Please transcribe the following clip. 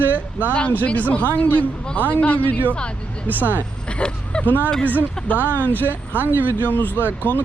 Daha önce Beni bizim hangi konuşturmayın, kurban olayım. Ben durayım video sadece. Bir saniye. Pınar bizim daha önce hangi videomuzda konuk